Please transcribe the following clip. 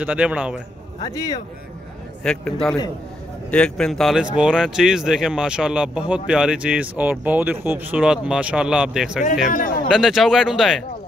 बना हुआ है। हाँ जी। 1.45, 1.45 बोल रहे हैं। चीज़ देखें माशाल्लाह, बहुत प्यारी चीज़ और बहुत ही खूबसूरत माशाल्लाह, आप देख सकते हैं। डंडे चौका डूंदा है।